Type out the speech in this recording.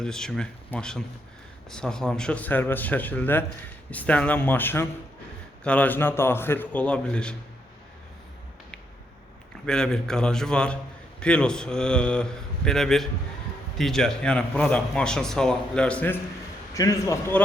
Gördüyünüz kimi maşın saxlamışıq sərbəst şəkildə, istənilən maşın qarajına daxil ola bilir. Belə bir qarajı var. Plus belə bir digər, yəni burada maşın sala bilərsiniz. Gündüz vaxtı ora.